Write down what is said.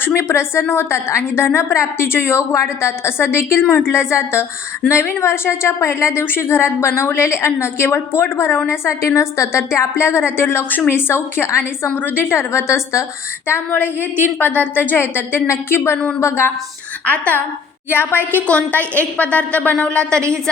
लक्ष्मी प्रसन्न होतात आणि धनप्राप्तीचे योग वाढतात असं देखील म्हटलं जातं. नवीन वर्षाच्या पहिल्या दिवशी घरात बनवलेले अन्न केवळ पोट भरवण्यासाठी नसतं, तर ते आपल्या घरातील लक्ष्मी, सौख्य आणि समृद्धी ठरवत असतं. त्यामुळे हे तीन पदार्थ जे आहेत तर ते नक्की बनवून बघा. आता यापैकी कोणताही एक पदार्थ बनवला तरीही.